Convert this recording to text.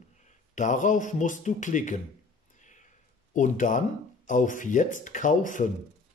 Darauf musst du klicken. Und dann auf Jetzt kaufen.